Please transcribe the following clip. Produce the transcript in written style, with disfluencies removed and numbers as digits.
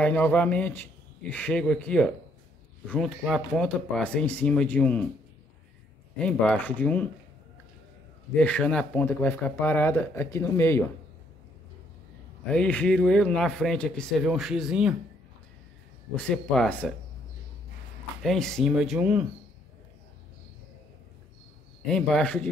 Aí novamente e chego aqui, ó, junto com a ponta, passa em cima de um, embaixo de um, deixando a ponta que vai ficar parada aqui no meio, ó. Aí giro ele, na frente aqui você vê um xizinho, você passa em cima de um, embaixo de